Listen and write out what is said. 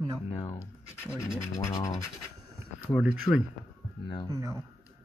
No. No. And one off. 43. No. No.